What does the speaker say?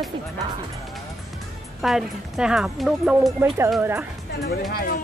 50 บาท ไปแต่หารูปน้องมุกไม่เจอนะ ผมไม่ได้ให้